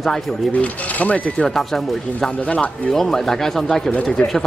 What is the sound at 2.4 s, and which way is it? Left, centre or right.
Speech, left.